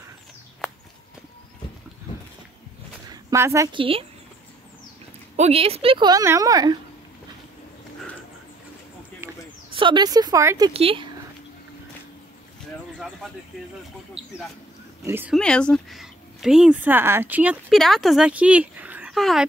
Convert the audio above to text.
Mas aqui, o Gui explicou, né, amor? O que, meu bem? Sobre esse forte aqui. Era usado para defesa contra os piratas. Isso mesmo. Pensa, tinha piratas aqui. Ai,